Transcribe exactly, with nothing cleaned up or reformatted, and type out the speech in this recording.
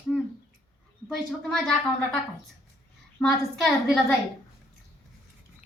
हम्म. पैसे फक्त माझ्या अकाउंटला टाकायचं, माझं स्कॅनर दिला जाईल.